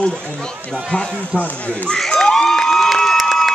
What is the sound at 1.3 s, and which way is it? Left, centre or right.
Speech, left.